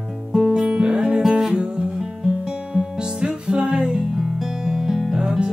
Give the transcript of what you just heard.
And if you're still flying out.